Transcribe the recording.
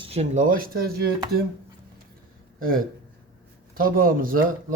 İçin lavaş tercih ettim. Evet. Tabağımıza.